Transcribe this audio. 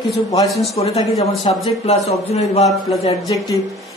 কিছু voice change করে থাকি, যেমন subject plus auxiliary verb plus adjective.